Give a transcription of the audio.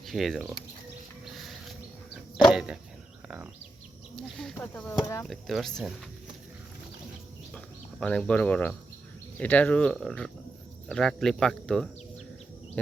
খেয়ে যাব। এই দেখেন আম, কত বড় আম। দেখতে পাচ্ছেন? অনেক বড় বড় আম। এটা আরও রাখলে পাকতো।